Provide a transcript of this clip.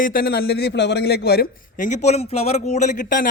തന്നെ നല്ല രീതിയിൽ ഫ്ലവറിങ്ങിലേക്ക് വരും. എങ്കിൽ പോലും ഫ്ലവർ കൂടുതൽ കിട്ടാൻ.